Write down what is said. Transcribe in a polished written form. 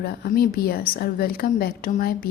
আমি বিয়াস আর welcome back to my.